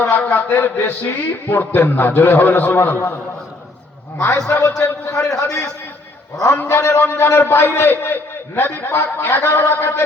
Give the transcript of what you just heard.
রাকাতের বেশি পড়তেন না। জোরে হবে না সুবহানাল্লাহ? মায়েশা বলছেন, বুখারীর হাদিস, রমজানের বাইরে নবী পাক 11 রাকাতের।